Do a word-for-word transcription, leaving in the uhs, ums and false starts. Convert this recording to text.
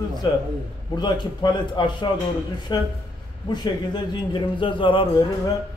Buradaki palet aşağı doğru düşer. Bu şekilde zincirimize zarar verir ve